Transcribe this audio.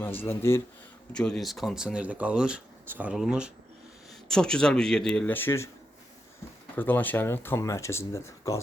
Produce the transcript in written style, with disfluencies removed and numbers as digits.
Mənzildən deyil. Bu gördüyünüz kondisioner də qalır, çıxarılmır. Çox gözəl bir yerdə yerləşir. Xırdalan şəhərinin tam mərkəzindədir.